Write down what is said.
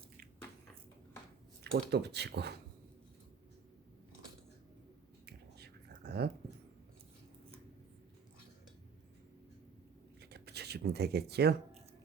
꽃도 붙이고 이런 식으로다가 이렇게 붙여주면 되겠죠.